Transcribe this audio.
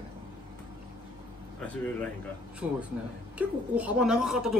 アシュベルラインか。そうですね。結構こう幅長かったと。